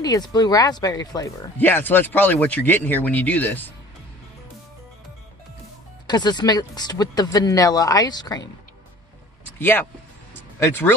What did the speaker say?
Is blue raspberry flavor. Yeah, so that's probably what you're getting here when you do this. Because it's mixed with the vanilla ice cream. Yeah. It's really